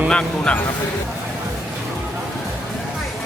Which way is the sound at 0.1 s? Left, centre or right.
Centre.